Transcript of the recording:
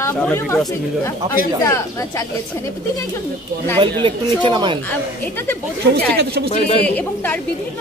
মরিয়ম আফিজা চালিয়েছেন, তিনি একজন নারী। এটাতে বোঝা যায় এবং তার বিভিন্ন।